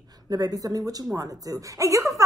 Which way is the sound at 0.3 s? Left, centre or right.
Right.